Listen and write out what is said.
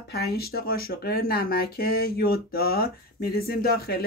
5 تا قاشق نمک یوددار می‌ریزیم داخل.